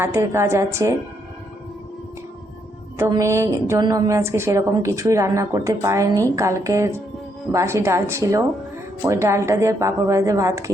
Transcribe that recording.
হাতের কাজ আছে। তো মেয়ের জন্য আমি আজকে সেরকম কিছুই রান্না করতে পারিনি। কালকের বাসি ডাল ছিল, ওই ডালটা দিয়ে পাঁপড় ভাজা ভাত খেয়ে।